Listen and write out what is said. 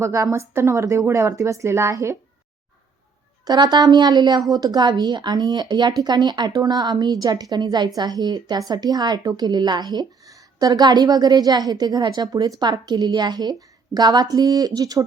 बघा, मस्त नवरदेव घोड्यावरती बसलेला आहे. तर आता आम्ही आलेले आहोत गावी आणि या ठिकाणी ॲटोनं आम्ही ज्या ठिकाणी जायचं आहे त्यासाठी हा ॲटो केलेला आहे. तर गाडी वगैरे जे आहे ते घराच्या पुढेच पार्क केलेली आहे. गावातली जी छोटी